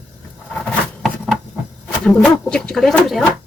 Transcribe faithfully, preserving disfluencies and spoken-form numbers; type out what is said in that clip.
당근도 굵직굵직하게 썰어주세요.